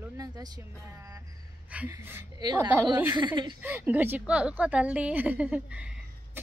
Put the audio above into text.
Lúc nào đó mà có ta li, người chỉ có ta li.